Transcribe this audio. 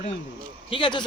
ঠিক আছে।